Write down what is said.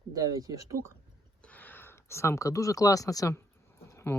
9 є штук. Самка дуже класна ця.